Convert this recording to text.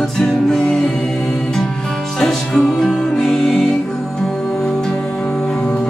Temer, estás comigo.